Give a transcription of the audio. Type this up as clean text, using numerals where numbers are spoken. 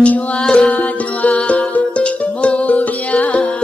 ကြွားကြွားမိုးပြ။